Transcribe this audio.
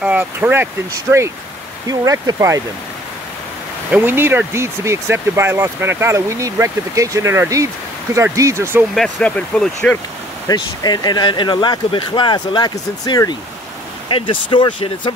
correct and straight. He will rectify them. And we need our deeds to be accepted by Allah subhanahu wa ta'ala. We need rectification in our deeds because our deeds are so messed up and full of shirk and a lack of ikhlas, a lack of sincerity, and distortion. And